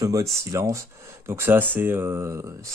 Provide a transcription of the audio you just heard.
Le mode silence. Donc ça, c'est